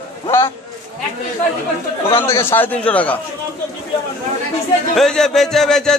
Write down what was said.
হ্যাঁ, ওখান থেকে 350 টাকা। এই যে বেচে বেচে।